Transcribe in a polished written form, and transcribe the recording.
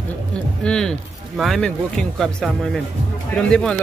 M pa renmen gwo king crab sa mwen menm. Pito m te pran.